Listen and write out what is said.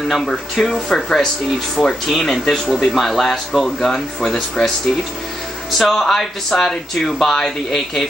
Number 2 for Prestige 14, and this will be my last gold gun for this Prestige. So I've decided to buy the AK.